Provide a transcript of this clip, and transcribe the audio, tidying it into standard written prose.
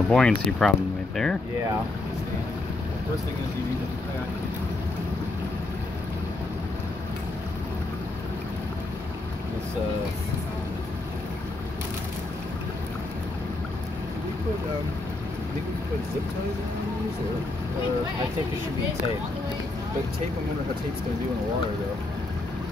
Buoyancy problem right there. Yeah. First thing is you need to this, Can we put, think we can put zip ties on these, or I think it should be tape. But tape, I wonder how tape's going to do in the water though.